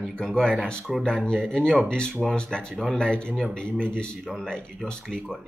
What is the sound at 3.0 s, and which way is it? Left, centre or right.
Speech, centre.